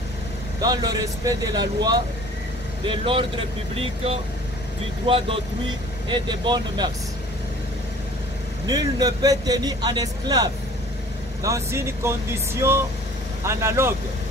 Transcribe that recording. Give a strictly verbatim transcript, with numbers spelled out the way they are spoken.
Dans le respect de la loi, de l'ordre public, du droit d'autrui et des bonnes mœurs. Nul ne peut tenir un esclave dans une condition analogue.